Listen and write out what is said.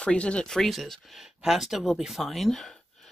Freezes, it freezes. Pasta will be fine.